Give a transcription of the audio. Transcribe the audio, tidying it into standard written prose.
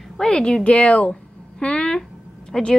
What did you do? Hmm? Did you